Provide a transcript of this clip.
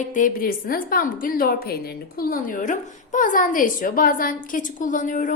Ekleyebilirsiniz. Ben bugün lor peynirini kullanıyorum. Bazen değişiyor. Bazen keçi kullanıyorum.